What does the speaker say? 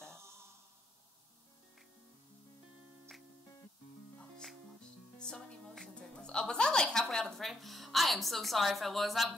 Oh, so emotional. So many emotions right this. Oh, was that like halfway out of the frame? I am so sorry if I was.